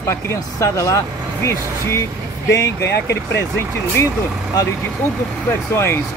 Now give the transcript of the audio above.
Pra criançada lá vestir bem, ganhar aquele presente lindo ali de Hugo Confecções.